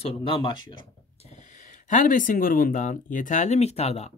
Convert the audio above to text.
Sorumdan başlıyorum. Her besin grubundan yeterli miktarda